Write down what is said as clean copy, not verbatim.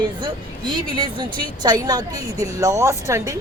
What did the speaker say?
ఈ విలేజ్ నుంచి చైనాకి ఇది లాస్ట్ అండి.